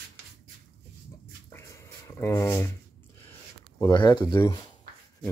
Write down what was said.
What I had to do.